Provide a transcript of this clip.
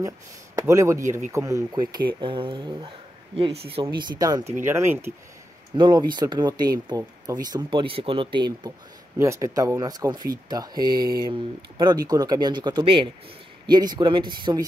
Volevo dirvi comunque che ieri si sono visti tanti miglioramenti. Non l'ho visto il primo tempo, ho visto un po' di secondo tempo. Mi aspettavo una sconfitta, però dicono che abbiamo giocato bene. Ieri sicuramente si sono visti.